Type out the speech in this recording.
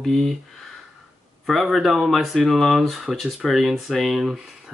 Be forever done with my student loans, which is pretty insane.